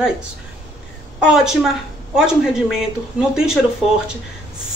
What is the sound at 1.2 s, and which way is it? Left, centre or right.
Speech, centre.